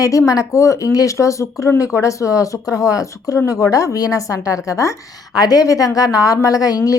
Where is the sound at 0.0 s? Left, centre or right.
Left.